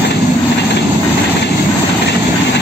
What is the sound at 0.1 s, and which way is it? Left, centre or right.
Vehicle, left.